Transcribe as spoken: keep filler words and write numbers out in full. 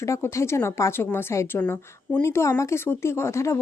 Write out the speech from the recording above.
কোথায় যেন পাচক মশাইয়ের জন্য। উনি তো আমাকে সত্যি কথাটা।